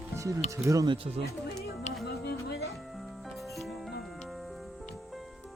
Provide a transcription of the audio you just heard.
씨를 제대로 맺혀서.